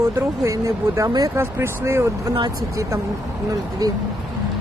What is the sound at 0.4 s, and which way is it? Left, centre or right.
Speech, right.